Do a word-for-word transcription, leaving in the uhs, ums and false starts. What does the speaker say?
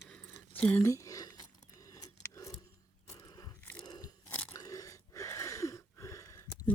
చూడండి.